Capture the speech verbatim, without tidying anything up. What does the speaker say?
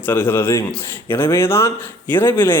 தருகிறது. எனவேதான் இரவிலே.